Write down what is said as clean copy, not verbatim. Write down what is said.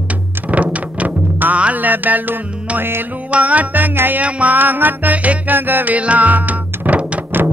ආල balloon නොහෙළුවාට ඇය මාහට එකඟ වෙලා.